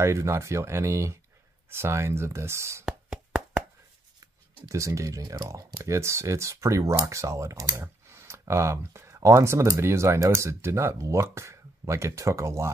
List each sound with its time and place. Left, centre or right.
0.0 s speech: right
2.8 s a sound: centre
4.6 s speech: right